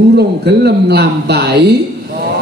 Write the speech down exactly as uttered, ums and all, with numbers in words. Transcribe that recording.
Durung gelem nglampahi.